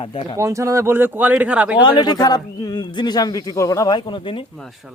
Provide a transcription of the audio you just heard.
55,000 বলে যে কোয়ালিটি খারাপ, কোয়ালিটি খারাপ জিনিস আমি বিক্রি করবো না ভাই কোনোদিনই। মাশাআল্লাহ।